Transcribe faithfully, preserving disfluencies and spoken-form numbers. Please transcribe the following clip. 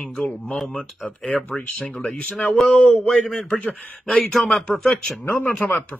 Moment of every single day. You say, now, whoa, wait a minute, preacher. Now you're talking about perfection. No, I'm not talking about